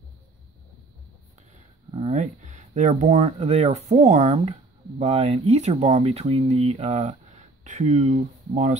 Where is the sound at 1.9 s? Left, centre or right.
Right.